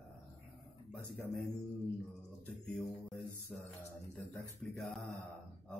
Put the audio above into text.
Bàsicament l'objectiu és intentar explicar a